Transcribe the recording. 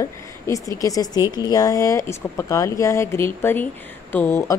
इस तरीके से सेक लिया है, इसको पका लिया है ग्रिल पर ही। तो।